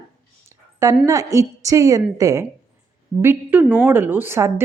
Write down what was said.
ತನ್ನ ಇಚ್ಛೆಯಂತೆ ಬಿಟ್ಟು ನೋಡಲು ಸಾಧ್ಯ.